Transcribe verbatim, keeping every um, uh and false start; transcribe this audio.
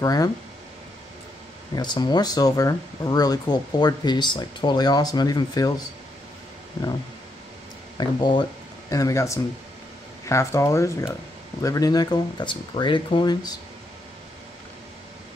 Graham. We got some more silver, a really cool poured piece, like totally awesome. It even feels, you know, like a bullet. And then we got some half dollars. We got a Liberty nickel. We got some graded coins.